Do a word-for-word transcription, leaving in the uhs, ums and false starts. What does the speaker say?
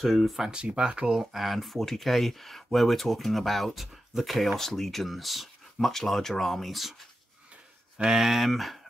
To Fantasy Battle and forty K, where we're talking about the Chaos Legions, much larger armies. Um,